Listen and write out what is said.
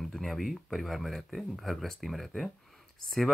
दुनियावी परिवार में रहते, घर गृहस्थी में रहते। सेवा।